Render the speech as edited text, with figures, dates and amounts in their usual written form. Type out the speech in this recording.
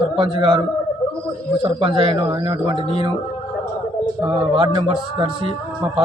సర్పంచ్ గారు, ఉప సర్పంచ్ అయినటువంటి నేను, వార్డు మెంబర్స్ కలిసి మా.